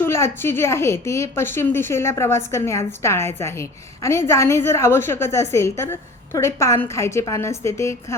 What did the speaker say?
आजची जी आहे ती पश्चिम दिशेला प्रवास करणे आज टाळायचं आहे आणि जाणे जर आवश्यकच असेल तर थोडे पान, खायचे पान असते ते.